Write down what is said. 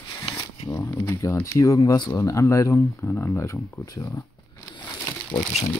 So, irgendwie Garantie irgendwas oder eine Anleitung. Ja, eine Anleitung, gut, ja. Brauche ich wahrscheinlich.